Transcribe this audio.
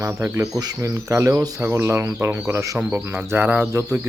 না থাকলে কস্মিন কালেও ছাগল লালন পালন করা সম্ভব না। যারা যত।